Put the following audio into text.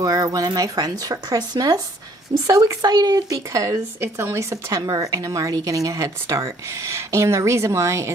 For one of my friends for Christmas. I'm so excited because it's only September and I'm already getting a head start. And the reason why